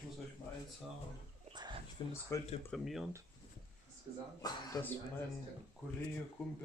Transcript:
Ich muss euch mal eins sagen. Ich finde es voll deprimierend, dass mein Kollege, Kumpel.